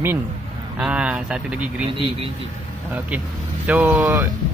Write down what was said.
Mint. Ah, satu lagi green tea. Green tea. Okay. So.